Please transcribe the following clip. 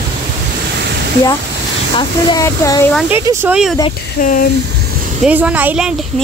Yeah. After that, I wanted to show you that there is one island.